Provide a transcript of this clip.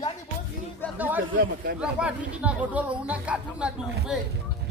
Yaani bosi, sasa watu Tazama kamera. Tunakuwa tuishi na godoro, unakaa tu na duvet.